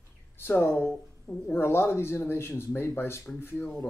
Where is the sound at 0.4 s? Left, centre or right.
Left.